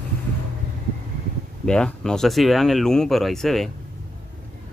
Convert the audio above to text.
Vea, no sé si vean el humo, pero ahí se ve.